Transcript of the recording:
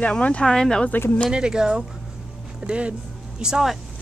That one time, that was like a minute ago. I did. You saw it.